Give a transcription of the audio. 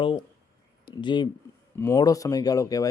જે મોડો સમયગાળો કહેવાય.